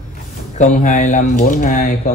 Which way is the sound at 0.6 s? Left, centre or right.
Left.